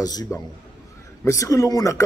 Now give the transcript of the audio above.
Bazwi bango. Mais soki elongo na.